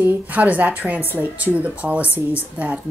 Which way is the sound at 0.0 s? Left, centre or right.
Right.